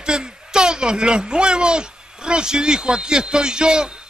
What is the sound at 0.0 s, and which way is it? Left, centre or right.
A man's voice, right.